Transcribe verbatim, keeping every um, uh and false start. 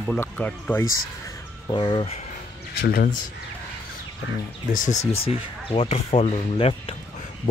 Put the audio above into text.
Bullock cart twice for children's. And this is, you see, waterfall on left.